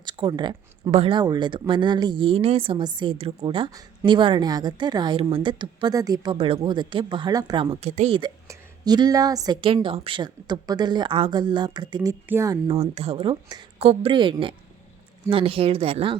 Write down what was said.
ಹಚ್ಕೊಂಡ್ರೆ ಬಹಳ ಒಳ್ಳೆಯದು. ಮನೆಯಲ್ಲಿ ಏನೇ ಸಮಸ್ಯೆ ಇದ್ದರೂ ಕೂಡ ನಿವಾರಣೆ ಆಗುತ್ತೆ. ರಾಯರ ಮುಂದೆ ತುಪ್ಪದ ದೀಪ ಬೆಳಗೋದಕ್ಕೆ ಬಹಳ ಪ್ರಾಮುಖ್ಯತೆ ಇದೆ. ಇಲ್ಲ ಸೆಕೆಂಡ್ ಆಪ್ಷನ್, ತುಪ್ಪದಲ್ಲಿ ಆಗಲ್ಲ ಪ್ರತಿನಿತ್ಯ ಅನ್ನುವಂತಹವರು ಕೊಬ್ಬರಿ ಎಣ್ಣೆ, ನಾನು ಹೇಳಿದೆ ಅಲ್ಲ.